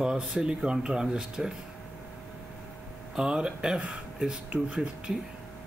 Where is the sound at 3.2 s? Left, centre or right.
Centre.